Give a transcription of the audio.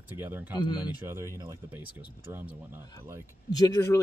Together and complement each other. You know, like the bass goes with the drums and whatnot. But like Ginger's really